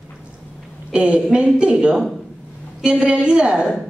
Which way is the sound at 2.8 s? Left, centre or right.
Centre.